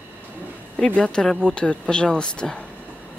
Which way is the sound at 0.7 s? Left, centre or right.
Centre.